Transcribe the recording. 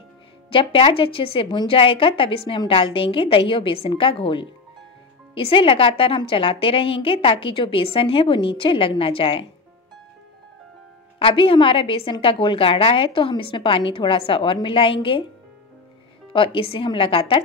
जब प्याज अच्छे से भुन जाएगा तब इसमें हम डाल देंगे दही और बेसन का घोल। इसे लगातार हम चलाते रहेंगे ताकि जो बेसन है वो नीचे लग ना जाए। अभी हमारा बेसन का घोल गाढ़ा है तो हम इसमें पानी थोड़ा सा और मिलाएंगे और इसे हम लगातार